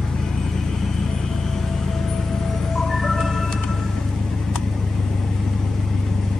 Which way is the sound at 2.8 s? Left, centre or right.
Centre.